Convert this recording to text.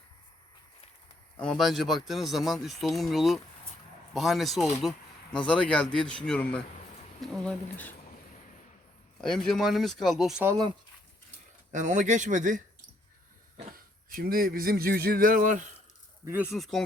Ama bence baktığınız zaman üst solunum yolu bahanesi oldu. Nazara geldi diye düşünüyorum ben. Olabilir. Ayam cemanemiz kaldı. O sağlam. Yani ona geçmedi. Şimdi bizim civcivler var. Biliyorsunuz.